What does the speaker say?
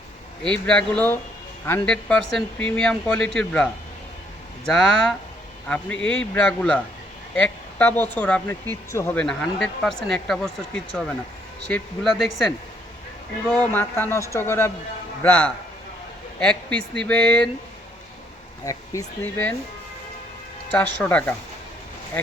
এই ব্রাগুলো 100% প্রিমিয়াম কোয়ালিটির ব্রা, যা আপনি এই ব্রাগুলা একটা বছর আপনি কিচ্ছু হবে না, 100% একটা বছর কিচ্ছু হবে না। শেপগুলা দেখছেন, পুরো মাথা নষ্ট করা ব্রা। এক পিস নেবেন, এক পিস নেবেন 400 টাকা।